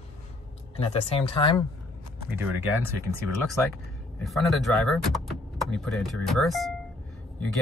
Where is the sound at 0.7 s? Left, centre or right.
Centre.